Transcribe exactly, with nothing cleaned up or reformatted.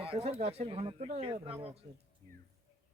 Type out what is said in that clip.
Sir, গাছের ঘনত্বটা ভালো আছে।